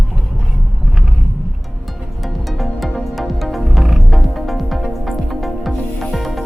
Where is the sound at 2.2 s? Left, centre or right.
Centre.